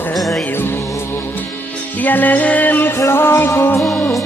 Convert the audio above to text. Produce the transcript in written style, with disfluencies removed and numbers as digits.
ธออยู่ อย่าลืมคลองคู